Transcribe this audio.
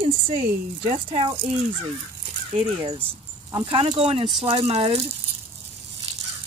You can see just how easy it is. I'm kind of going in slow mode.